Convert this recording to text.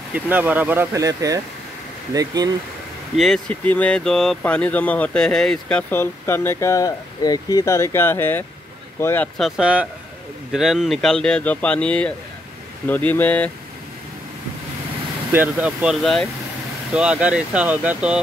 कितना बड़ा बड़ा फ्लैट है, लेकिन ये सिटी में जो पानी जमा होते हैं इसका सॉल्व करने का एक ही तरीका है, कोई अच्छा सा ड्रेन निकाल दे जो पानी नदी में पड़ जाए। तो अगर ऐसा होगा तो।